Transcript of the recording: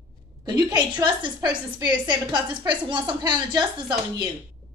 Because you can't trust this person, Spirit said, because this person wants some kind of justice on you.